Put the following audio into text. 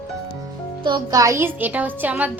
তো গাইজ, এটা হচ্ছে আমার।